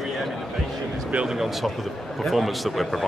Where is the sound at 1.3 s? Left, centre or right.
Centre.